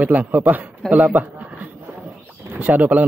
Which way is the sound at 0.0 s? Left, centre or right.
Right.